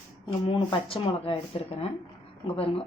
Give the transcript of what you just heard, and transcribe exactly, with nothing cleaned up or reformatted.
இங்கே மூணு பச்சை மிளகாய் எடுத்துருக்கிறேன். இங்கே பாருங்கள்.